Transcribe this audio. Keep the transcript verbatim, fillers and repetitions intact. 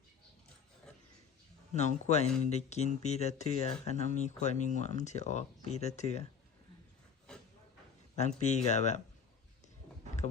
น้องควายนี่ได้กินปีละเทื่อ คันเรามีควายมีงัวมันสิออกปีละเทื่อ บางปีก็แบบ